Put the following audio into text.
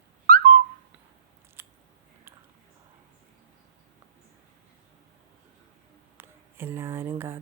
എല്ലാവരും.